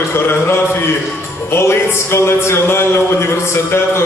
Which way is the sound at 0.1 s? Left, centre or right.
Left.